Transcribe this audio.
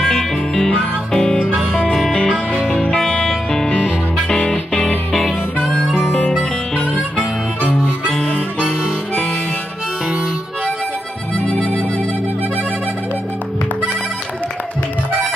(no speech)